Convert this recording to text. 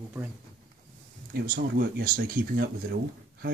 Will bring. It was hard work yesterday keeping up with it all. How